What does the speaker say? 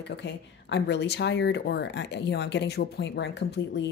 Okay, I'm really tired, or, you know, I'm getting to a point where I'm completely